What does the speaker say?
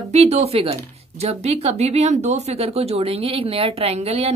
जब भी कभी भी हम दो फिगर को जोड़ेंगे एक नया ट्रायंगल या